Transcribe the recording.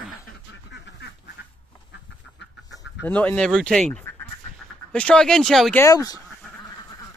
They're not in their routine. Let's try again, shall we, girls?